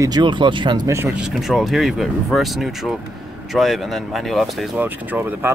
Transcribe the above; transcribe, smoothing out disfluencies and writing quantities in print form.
Dual clutch transmission, which is controlled here. You've got reverse, neutral, drive, and then manual obviously as well, which is controlled by the paddle.